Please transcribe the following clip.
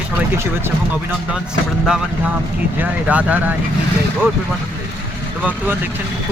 সবাইকে শুভেচ্ছা এবং অভিনন্দন। শ্রী বৃন্দাবন ধাম কি জয়, রাধা রানী কি জয়, গৌর প্রেমানন্দে। তো ভক্তগণ দেখছেন।